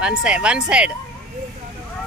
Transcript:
One side, one side.